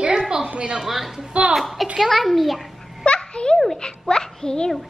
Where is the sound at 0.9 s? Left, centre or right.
Centre.